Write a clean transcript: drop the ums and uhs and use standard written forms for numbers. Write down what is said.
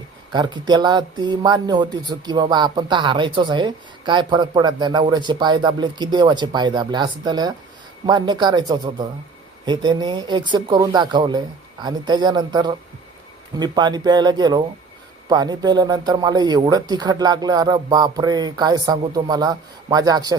कारण की त्याला ती मान्य होती चूक की बाबा आपण तर हारायचंच आहे, काय फरक पडत नाही, नवऱ्याचे पाय दाबले की देवाचे पाय दाबले, असं त्याला मान्य करायचंच होतं. हे त्यांनी एक्सेप्ट करून दाखवले. आणि त्याच्यानंतर मी पाणी प्यायला गेलो. पाणी प्यायल्यानंतर मला एवढं तिखट लागलं, अरे बापरे, काय सांगू तुम्हाला. माझ्या अक्षरशः.